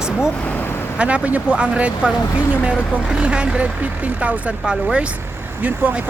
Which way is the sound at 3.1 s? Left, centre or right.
Centre.